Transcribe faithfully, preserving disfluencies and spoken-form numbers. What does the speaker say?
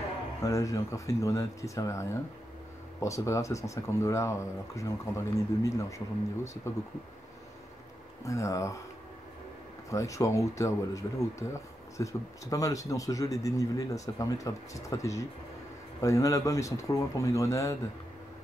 Voilà, j'ai encore fait une grenade qui servait à rien. Bon, c'est pas grave, c'est cent cinquante dollars, alors que je vais encore d'en gagner deux mille là, en changeant de niveau, c'est pas beaucoup. Alors, il faudrait que je sois en hauteur, voilà, je vais aller en hauteur. C'est pas mal aussi dans ce jeu, les dénivelés, là, ça permet de faire des petites stratégies. Voilà, il y en a là-bas, mais ils sont trop loin pour mes grenades.